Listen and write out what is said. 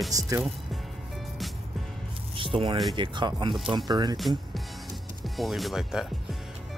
Still, just don't want it to get caught on the bumper or anything. We'll leave it like that.